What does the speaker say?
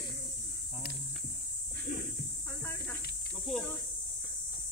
감사합니다. 러프.